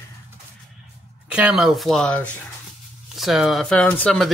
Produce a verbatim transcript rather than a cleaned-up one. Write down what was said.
Camouflage. So I found some of